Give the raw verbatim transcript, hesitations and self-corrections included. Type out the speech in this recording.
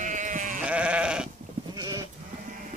(no speech)